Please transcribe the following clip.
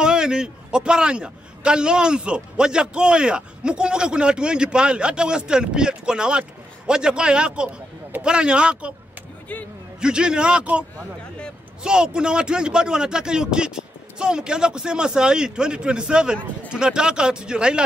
Wewe ni Oparanya, Kalonzo, Wajackoyah, mkumbuke kuna watu wengi pale. Hata Western pia tuko na watu. Wajackoyah yako, Oparanya yako, Eugene yako. So kuna watu wengi bado wanataka hiyo kiti. So mkianza kusema saa hii 2027 tunataka Raila.